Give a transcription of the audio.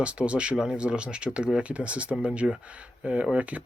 to zasilanie, w zależności od tego, jaki ten system będzie, o jakich